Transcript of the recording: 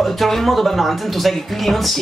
Trovi un modo per andare, tanto sai che lì non si.